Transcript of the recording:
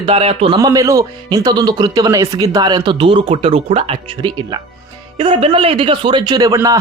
ಅಥವಾ ನಮ್ಮ ಮೇಲೂ ಇಂಥದ್ದೊಂದು ಕೃತ್ಯವನ್ನು ಎಸಗಿದ್ದಾರೆ ಅಂತ ದೂರು ಕೊಟ್ಟರೂ ಕೂಡ ಅಚ್ಚರಿ ಇಲ್ಲ. ಇದರ ಬೆನ್ನಲ್ಲೇ ಇದೀಗ ಸೂರಜ್ ರೇವಣ್ಣ